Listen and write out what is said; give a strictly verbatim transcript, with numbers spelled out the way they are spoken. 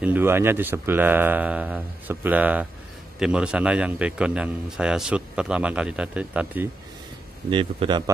Indukannya di sebelah sebelah timur sana yang pegon yang saya shoot pertama kali tadi. Tadi. Ini beberapa.